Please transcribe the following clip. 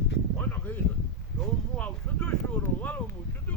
Vana ke no mua çi do şoro, vano mu çi do.